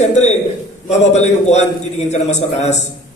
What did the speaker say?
Siyempre, mababa lang yung upuan, titingin ka na mas mataas.